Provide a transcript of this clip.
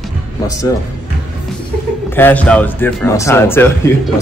Myself. Kash Doll is different, I'm trying to tell you.